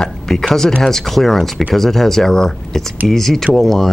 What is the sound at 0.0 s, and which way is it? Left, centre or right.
Speech, centre.